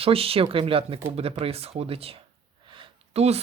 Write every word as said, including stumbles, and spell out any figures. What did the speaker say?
Що ще в Кремлятнику буде происходить? Туз.